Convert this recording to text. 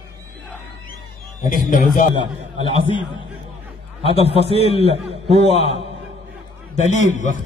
نحن عزالة العظيم. هذا الفصيل هو دليل.